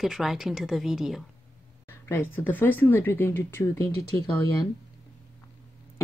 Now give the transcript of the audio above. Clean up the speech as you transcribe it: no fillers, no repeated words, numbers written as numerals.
Get right into the video. Right, so the first thing that we're going to do, we're going to take our yarn.